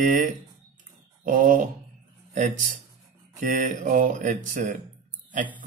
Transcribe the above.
KOH.